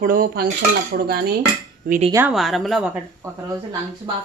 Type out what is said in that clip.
ఇప్పుడు ఫంక్షన్లప్పుడు కానీ విడిగా వారంలో ఒకరోజు లంచ్ బాక్స్.